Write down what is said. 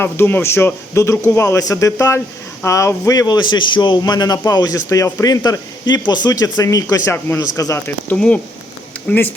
Думав, що додрукувалася деталь, а виявилося, що у мене на паузі стояв принтер, і по суті це мій косяк, можна сказати. Тому не.